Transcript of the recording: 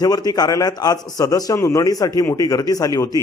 मध्यवर्ती कार्यालयात आज सदस्य नोंदणीसाठी मोठी गर्दी झाली होती.